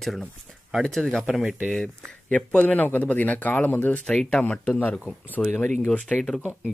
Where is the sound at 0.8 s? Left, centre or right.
Centre.